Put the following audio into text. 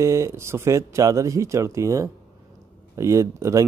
सफ़ेद चादर ही चढ़ती हैं। ये रंग।